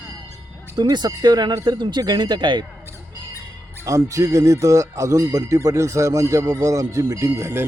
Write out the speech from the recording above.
तुम्ही सत्तेवर येणार तर तुमची गणितं काय आहेत? आमची गणितं अजून बंटी पाटील साहेबांच्या बरोबर आमची मिटिंग झालेली.